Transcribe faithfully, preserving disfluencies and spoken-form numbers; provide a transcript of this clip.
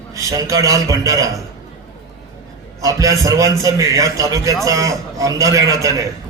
शंका ढाल भंडारा आपल्या सर्वांचा मी या तालुक्याचा आमदार या नात्याने.